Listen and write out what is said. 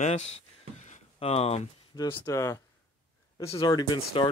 This. This has already been started.